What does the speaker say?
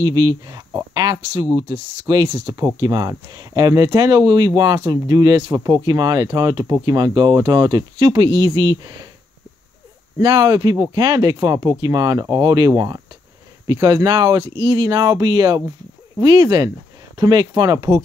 Eevee are absolute disgraces to Pokemon. And Nintendo really wants to do this for Pokemon and turn it to Pokemon Go and turn it to super easy. Now people can make fun of Pokemon all they want. Because now it's easy, now be a reason to make fun of Pokemon.